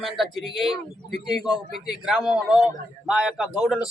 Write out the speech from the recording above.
మీద తిరిగి ప్రతి గ్రామంలో మా యొక్క గౌడుల.